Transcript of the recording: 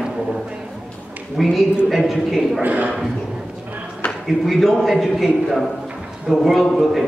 We need to educate our young people. If we don't educate them, the world will educate.